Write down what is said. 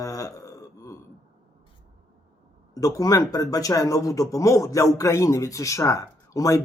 Документ передбачає нову допомогу для України від США у майбутньому.